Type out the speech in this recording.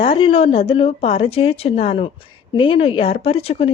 ఎడారిలో నదులు పారజేయుచున్నాను. నేను ఏర్పరచుకుని.